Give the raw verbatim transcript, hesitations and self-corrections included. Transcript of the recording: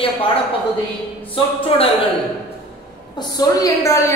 பாடப்பகுதி சொற்றொடர்கள். சொல் என்றால்.